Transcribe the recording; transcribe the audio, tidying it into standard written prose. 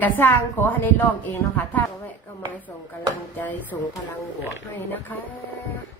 กระสร้างขอให้ได้ลองเองเนาะค่ะถ้าแวะก็มาส่งกำลังใจส่งพลังบวกให้นะคะ